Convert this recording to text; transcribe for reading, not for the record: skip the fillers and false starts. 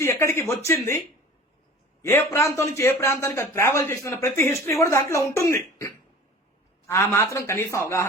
ఎక్కడికి వచ్చింది, ఏ ప్రాంతం నుంచి ఏ ప్రాంతానికి అది ట్రావెల్ చేసిన ప్రతి హిస్టరీ కూడా దాంట్లో ఉంటుంది. ఆ మాత్రం కనీసం అవగాహన.